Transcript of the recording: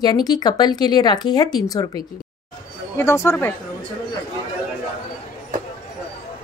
यानी कि कपल के लिए राखी है 300 रुपये की। ये 200 रुपये।